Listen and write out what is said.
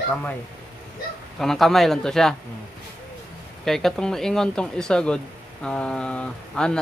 Kamay. Kanang kamay lang to siya. Kay katong ingon tong isa god, ana.